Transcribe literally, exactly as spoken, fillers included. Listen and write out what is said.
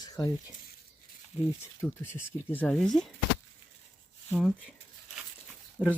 Схають. Дивіться, тут ось скільки зав'язі. От.